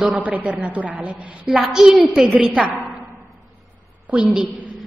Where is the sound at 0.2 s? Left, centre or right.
Right.